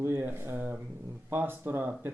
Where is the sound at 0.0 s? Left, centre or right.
Right.